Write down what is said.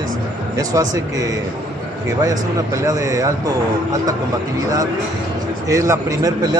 Eso hace que vaya a ser una pelea de alta combatividad. Es la primera pelea.